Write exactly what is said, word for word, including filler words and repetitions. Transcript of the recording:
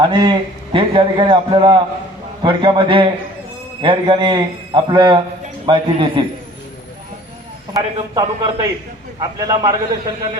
आणि ते त्या ठिकाणी आपल्याला थोडक्यामध्ये या ठिकाणी आपलं माहिती देतील. कार्यक्रम चालू करता येईल. आपल्याला मार्गदर्शन करण्यासाठी.